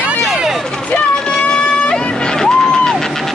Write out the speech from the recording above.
Jimmy!